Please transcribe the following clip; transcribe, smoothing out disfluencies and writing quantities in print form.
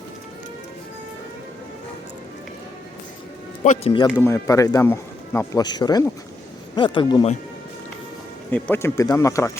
Потім, я думаю, перейдемо на площу Ринок. Ну, я так думаю. І потім підемо на Краків.